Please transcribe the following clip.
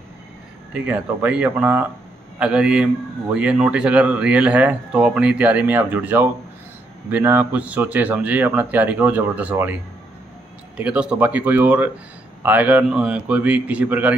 ठीक है। तो भाई अपना अगर ये वही है नोटिस अगर रियल है तो अपनी तैयारी में आप जुट जाओ, बिना कुछ सोचे समझे अपना तैयारी करो ज़बरदस्त वाली, ठीक है दोस्तों। बाकी कोई और आएगा कोई भी किसी प्रकार।